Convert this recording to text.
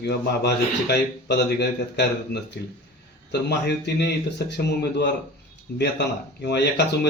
किंवा भाजपचे काही पदाधिकारी त्यात कार्यरत नसतील, तर महायुतीने इथं सक्षम उमेदवार देताना किंवा एकाच उमेदवार.